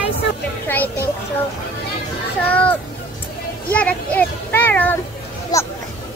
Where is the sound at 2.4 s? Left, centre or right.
Centre.